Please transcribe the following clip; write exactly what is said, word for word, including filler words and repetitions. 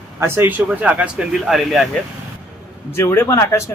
अशा हिशोबाचे आकाश कंदील आलेले आहेत. जेवढे पण आकाश.